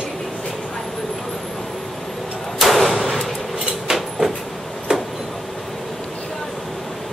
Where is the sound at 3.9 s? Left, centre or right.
Centre.